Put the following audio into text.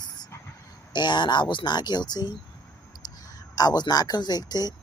And I was not guilty. I was not convicted.